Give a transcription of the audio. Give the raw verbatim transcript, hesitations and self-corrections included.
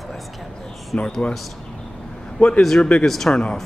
West Campus. Northwest. What is your biggest turnoff?